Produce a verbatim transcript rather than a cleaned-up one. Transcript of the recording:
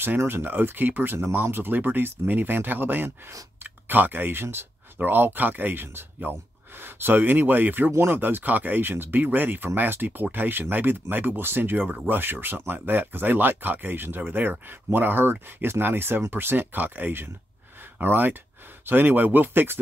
Percenters and the Oath Keepers and the Moms of Liberties, the Minivan Taliban, Caucasians. They're all Caucasians, y'all. So anyway, if you're one of those Caucasians, be ready for mass deportation. Maybe, maybe we'll send you over to Russia or something like that, because they like Caucasians over there. From what I heard, it's ninety-seven percent Caucasian. All right? So anyway, we'll fix